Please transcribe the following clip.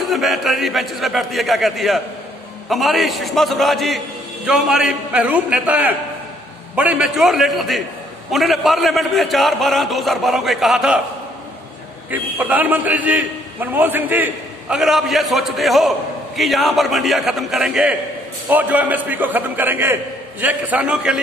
में treasury benches में बैठती है, क्या कहती है। हमारी सुषमा स्वराज जी जो हमारी महरूम नेता हैं, बड़ी मैच्योर लीडर थी, उन्होंने पार्लियामेंट में 4/12/2012 को कहा था कि प्रधानमंत्री जी मनमोहन सिंह जी, अगर आप ये सोचते हो कि यहाँ पर मंडियां खत्म करेंगे और जो एमएसपी को खत्म करेंगे, ये किसानों के लिए।